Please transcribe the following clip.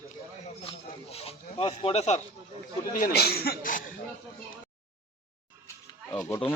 স্পটে sir, scooty দিয়ে নেই। ঘটনা।